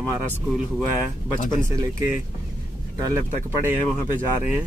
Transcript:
हमारा स्कूल हुआ है, बचपन से लेके 12 तक पढ़े हैं, वहाँ पे जा रहे हैं।